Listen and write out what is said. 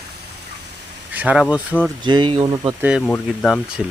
সারা বছর যেই অনুপাতে মুরগির দাম ছিল।